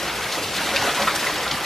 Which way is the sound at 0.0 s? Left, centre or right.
Centre.